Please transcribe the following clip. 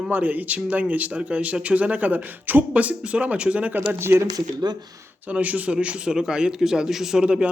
Var ya, içimden geçti arkadaşlar. Çözene kadar. Çok basit bir soru ama çözene kadar ciğerim söküldü. Sonra şu soru, şu soru gayet güzeldi. Şu soruda bir